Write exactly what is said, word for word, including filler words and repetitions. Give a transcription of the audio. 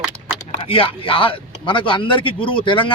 ఈ ఆ- మనకు అందరికీ గురువు తెలంగాణ.